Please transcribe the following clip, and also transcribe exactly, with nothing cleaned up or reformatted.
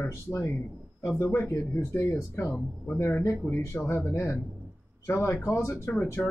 Are slain, of the wicked whose day is come, when their iniquity shall have an end. Shall I cause it to return?